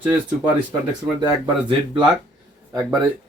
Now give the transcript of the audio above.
হচ্ছে সুপার স্প্যান্ডেক্সের মধ্যে একবারে জেড ব্ল্যাক, একবারে।